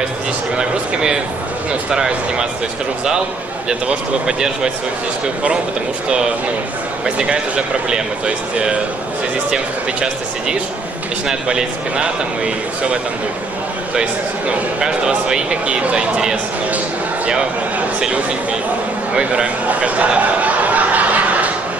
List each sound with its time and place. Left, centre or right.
0.6 s speech: centre
3.6 s speech: centre
7.2 s speech: centre
14.8 s speech: centre
18.0 s speech: centre
19.1 s a sound: centre